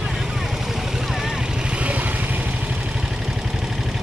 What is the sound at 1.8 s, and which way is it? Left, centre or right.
Vehicle, right.